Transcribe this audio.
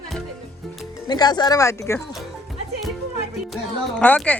നീ കസാര മാറ്റിക്കോ. ഓക്കെ.